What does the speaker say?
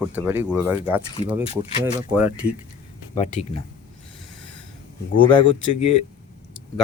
করতে পারি grow bag গাছ কীভাবে করতে হয় বা করা ঠিক বা ঠিক না। গ্রো ব্যাগ হচ্ছে গিয়ে।